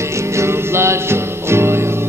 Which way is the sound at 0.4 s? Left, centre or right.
Right.